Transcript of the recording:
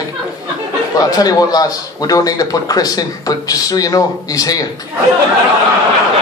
But I tell you what, lads, we don't need to put Chris in, but just so you know, he's here.